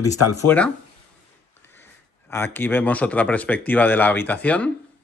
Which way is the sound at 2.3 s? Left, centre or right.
Centre.